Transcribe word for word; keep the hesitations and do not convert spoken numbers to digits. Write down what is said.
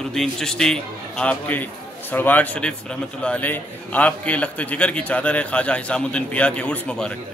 उद्दीन चिश्ती आपके सरवाड़ शरीफ रहमतुल्लाह अलैह आपके लख्त जिगर की चादर है ख्वाजा हिसामुद्दीन पिया के उर्स मुबारक।